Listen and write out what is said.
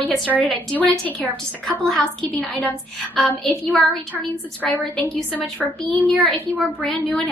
We get started, I do want to take care of just a couple of housekeeping items. If you are a returning subscriber, thank you so much for being here. If you are brand new and